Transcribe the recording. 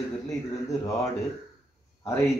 தெரியல. இது வந்து ராடு அரை.